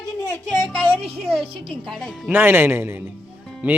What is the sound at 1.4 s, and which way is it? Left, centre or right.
Speech, right.